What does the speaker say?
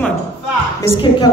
Miss Kim Kelly.